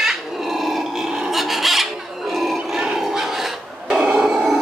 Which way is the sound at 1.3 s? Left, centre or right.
Centre.